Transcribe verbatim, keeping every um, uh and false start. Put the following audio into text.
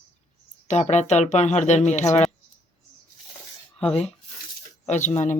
તો આપણા તલ પણ હળદર મીઠાવાળા. હવે અજમાને.